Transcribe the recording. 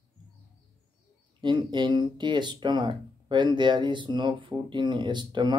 In empty stomach, when there is no food in stomach.